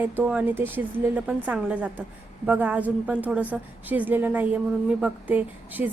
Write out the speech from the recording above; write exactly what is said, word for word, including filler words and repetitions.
येतो आणि ते शिजलेलं पण चांगलं जातं. बघा, अजून पण थोडंसं शिजलेलं नाही आहे म्हणून मी बघते शिज.